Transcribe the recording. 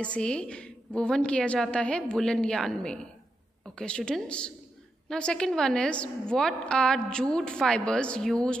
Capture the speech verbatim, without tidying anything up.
इसे वोवन किया जाता है वुलन यार्न में। Okay students, now second one is, what are jute fibres used?